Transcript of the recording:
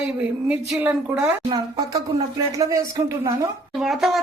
మిర్చీలను కూడా పక్కకున్న ప్లేట్లో వేసుకుంటున్నాను. వాతావరణం.